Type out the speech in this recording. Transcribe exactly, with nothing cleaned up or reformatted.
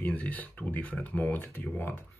In these two different modes that you want.